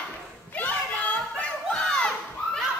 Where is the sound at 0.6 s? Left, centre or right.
Left.